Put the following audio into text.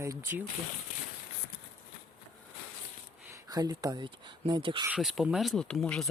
Бджілки. Хай літають. Навіть якщо щось померзло, то може.